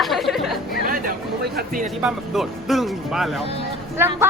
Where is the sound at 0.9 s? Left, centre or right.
Right.